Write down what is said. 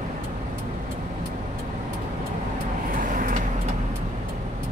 (no speech)